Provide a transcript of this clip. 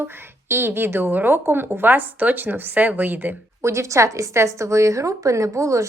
І відеоуроком у вас точно все вийде. У дівчат із тестової групи не було.